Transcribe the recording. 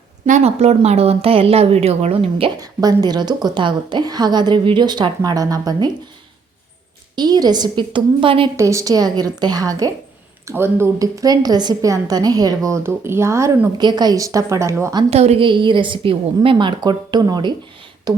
ನಾನು ಅಪ್ಲೋಡ್ ಮಾಡುವಂಥ ಎಲ್ಲ ವೀಡಿಯೋಗಳು ನಿಮಗೆ ಬಂದಿರೋದು ಗೊತ್ತಾಗುತ್ತೆ. ಹಾಗಾದರೆ ವಿಡಿಯೋ ಸ್ಟಾರ್ಟ್ ಮಾಡೋಣ ಬನ್ನಿ. ಈ ರೆಸಿಪಿ ತುಂಬಾ ಟೇಸ್ಟಿಯಾಗಿರುತ್ತೆ, ಹಾಗೆ ಒಂದು ಡಿಫ್ರೆಂಟ್ ರೆಸಿಪಿ ಅಂತಲೇ ಹೇಳ್ಬೋದು. ಯಾರು ನುಗ್ಗೆಕಾಯಿ ಇಷ್ಟಪಡಲ್ವೋ ಅಂಥವರಿಗೆ ಈ ರೆಸಿಪಿ ಒಮ್ಮೆ ಮಾಡಿಕೊಟ್ಟು ನೋಡಿ.